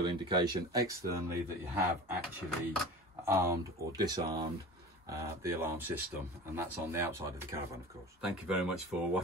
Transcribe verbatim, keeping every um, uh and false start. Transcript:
Indication externally that you have actually armed or disarmed uh, the alarm system, and that's on the outside of the caravan, of course. Thank you very much for watching.